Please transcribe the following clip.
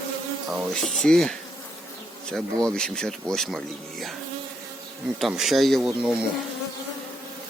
А ось ці, це була 88 лінія. Ну, там ще є в одному.